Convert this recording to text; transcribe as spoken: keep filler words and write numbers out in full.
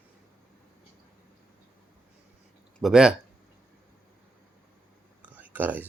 बब्या, काय करायचं?